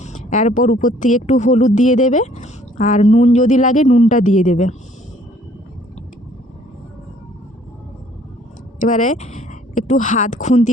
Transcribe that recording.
এরপর উপর থেকে একটু হলুদ দিয়ে দেবে, আর নুন যদি লাগে নুনটা দিয়ে দেবে। এবারে একটু হাত খুন্তি।